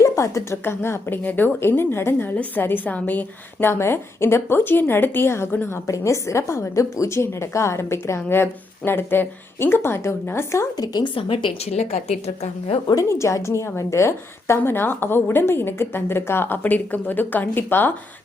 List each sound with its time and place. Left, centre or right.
0.0 s a woman's voice: left
10.8 s a woman's voice: left
12.9 s a woman's voice: left